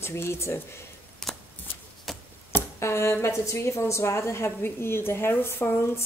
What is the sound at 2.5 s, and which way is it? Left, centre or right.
A woman's voice, left.